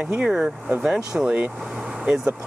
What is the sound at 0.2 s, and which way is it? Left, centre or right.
Speech, centre.